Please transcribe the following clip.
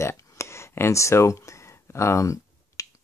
That. And so